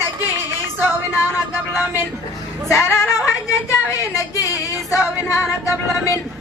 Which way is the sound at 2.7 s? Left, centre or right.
Left.